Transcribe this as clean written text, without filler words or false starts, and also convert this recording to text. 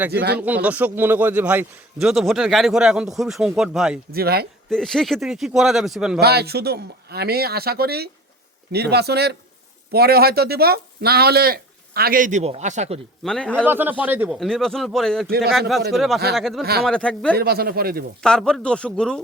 রাখি, কোনো দর্শক মনে করে যে ভাই যেহেতু ভোটের গাড়ি ঘোড়া এখন তো খুবই সংকট ভাই, জি ভাই, তো সেই ক্ষেত্রে কি করা যাবে সিপান ভাই? ভাই শুধু আমি আশা করি নির্বাচনের পরে হয়তো দিব, না হলে আগেই দিব আশা করি। মানে নির্বাচনের পরে দিব। নির্বাচনের পরে একটু টাকা অ্যাডভান্স করে বাসায় রাখে দেবেন, খামারে থাকবে, নির্বাচনের পরে দিব। তারপরে দর্শক গরু।